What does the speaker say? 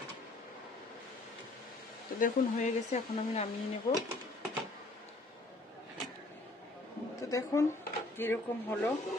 তো দেখুন হয়ে গেছে, এখন আমি নামিয়ে নেব। তো দেখুন কীরকম হলো।